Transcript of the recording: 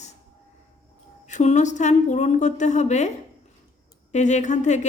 শূন্যস্থান পূরণ করতে হবে। এই যে এখান থেকে।